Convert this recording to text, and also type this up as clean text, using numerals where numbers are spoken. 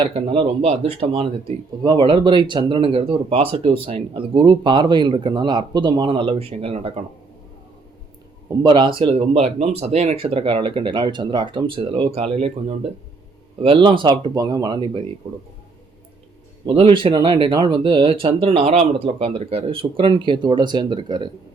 இருக்கிறதுனால ரொம்ப அதிர்ஷ்டமான திதி. பொதுவாக வளர்பிறை சந்திரனுங்கிறது ஒரு பாசிட்டிவ் சைன். அது குரு பார்வையில் இருக்கிறதுனால அற்புதமான நல்ல விஷயங்கள் நடக்கணும். ரொம்ப ராசி அல்லது ரொம்ப லக்னம் சதய நட்சத்திரக்காரர்களுக்கு இன்றைய நாள் சந்திராஷ்டம். சிறிதளவு காலையிலே கொஞ்சோண்டு வெல்லம் சாப்பிட்டு போங்க, மன நிம்மதியை கொடுக்கும். முதல் விஷயம் என்னென்னா, இன்றைய நாள் வந்து சந்திரன் 6ஆம் இடத்துல உட்காந்துருக்காரு. சுக்கிரன் கேத்துவோட சேர்ந்துருக்காரு.